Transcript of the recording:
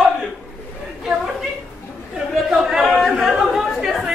Amigo. Temir. Temir.